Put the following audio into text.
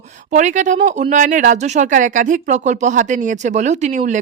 পরিকাঠামো উন্নয়নে রাজ্য সরকার একাধিক প্রকল্প হাতে নিয়েছে বলেও তিনি উল্লেখ।